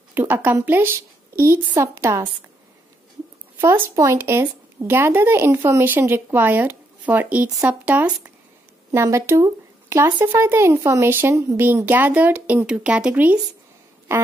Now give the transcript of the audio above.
To accomplish each subtask. First point is gather the information required for each subtask. Number 2, classify the information being gathered into categories.